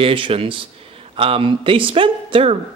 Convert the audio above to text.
Creations. They spent their